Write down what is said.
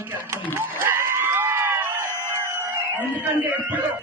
వెళ్తున్నాం. ఎందుకంటే ఎప్పుడు.